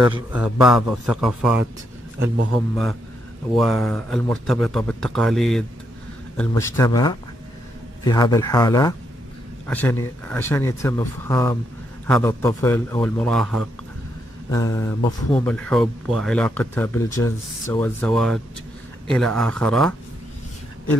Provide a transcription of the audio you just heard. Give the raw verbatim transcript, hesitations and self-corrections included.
بعض الثقافات المهمة والمرتبطة بالتقاليد المجتمع في هذا الحالة، عشان عشان يتم إفهام هذا الطفل أو المراهق مفهوم الحب وعلاقته بالجنس والزواج إلى آخره.